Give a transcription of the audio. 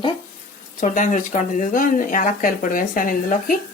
చూడడానికి రుచిగా ఉంటుంది. ఇదిగో యాలక్కాయల పొడి వేసాను ఇందులోకి.